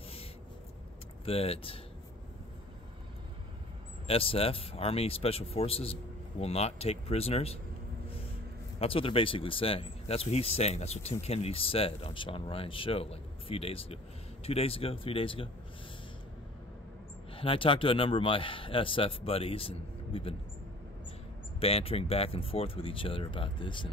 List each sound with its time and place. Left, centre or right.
1.2 s speech: left
4.1 s speech: left
8.7 s speech: left
17.3 s speech: left
21.5 s speech: left